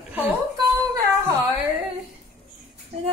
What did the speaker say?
好高㗎佢，你睇。